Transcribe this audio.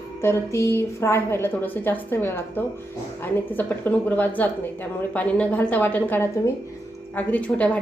तर ती फ्राय व्हायला थोडंसं जास्त वेळ लागतो आणि तिचा पटकन उग्रवास जात नाही. त्यामुळे पाणी न घालता वाटण काढा तुम्ही. अगदी छोट्या.